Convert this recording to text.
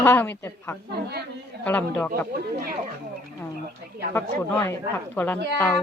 มีแต่ผัก กะหล่ำดอกกับ ผักถั่วน้อย ผักถั่วลันเตา